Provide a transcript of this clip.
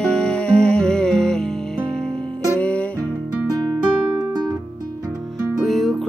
We were.